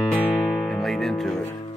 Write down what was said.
and laid into it.